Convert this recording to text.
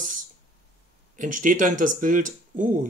Entsteht dann das Bild, oh,